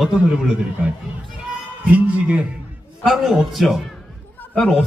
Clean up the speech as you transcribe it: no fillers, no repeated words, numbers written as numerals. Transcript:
어떤 노래 불러드릴까요? 빈지게. 따로 없죠? 따로.